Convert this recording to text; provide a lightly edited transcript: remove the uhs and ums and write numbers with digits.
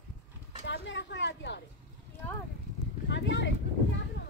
در میره خواهد یاره. یاره. یاره.